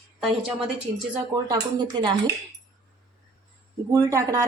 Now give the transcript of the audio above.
तर ह्याच्यामध्ये चिंचेचा कोळ टाकून घेतलेला आहे. गूळ टाकणार.